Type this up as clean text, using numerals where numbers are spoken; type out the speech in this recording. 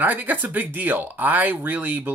I think that's a big deal. I really believe.